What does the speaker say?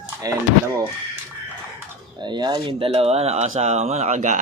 Ayan, dalawa. Ayan, yung dalawa nakasama, nakaga.